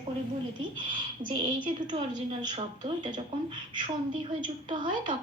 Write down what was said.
করে বলে দিই যে এই যে দুটো অরিজিনাল শব্দ, এটা যখন সন্ধি হয়ে যুক্ত হয় তখন।